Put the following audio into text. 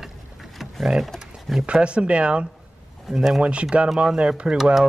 Right? And you press them down, and then once you got them on there pretty well,